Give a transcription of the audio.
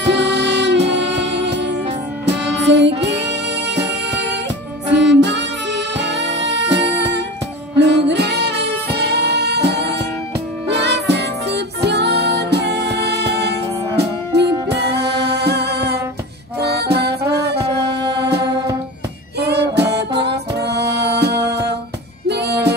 Seguí sin vacilar, logré vencer las excepciones. Mi plan jamás falló y demostró mi.